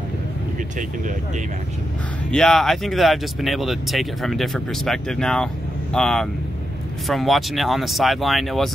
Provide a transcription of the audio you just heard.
You could take into game action? Yeah, I think that I've just been able to take it from a different perspective now. From watching it on the sideline, it wasn't